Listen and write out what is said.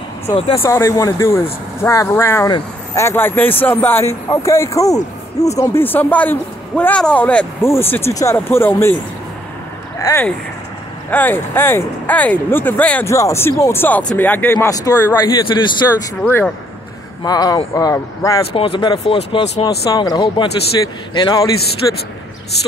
So if that's all they want to do is drive around and act like they somebody, okay, cool. You was gonna be somebody without all that bullshit you try to put on me. Hey, hey, hey, hey, Luther Vandross, she won't talk to me. I gave my story right here to this church for real. My Rhymes, Poems, and Metaphors plus one song and a whole bunch of shit and all these strips.